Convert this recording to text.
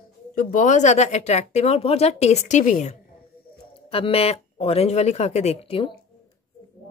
जो बहुत ज़्यादा अट्रैक्टिव है और बहुत ज़्यादा टेस्टी भी हैं। अब मैं ऑरेंज वाली खा के देखती हूँ।